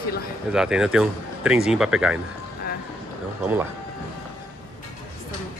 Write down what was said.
Fila. Exato, ainda tem um trenzinho pra pegar ainda. É. Então, vamos lá. Estamos.